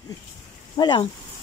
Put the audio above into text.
Voilà.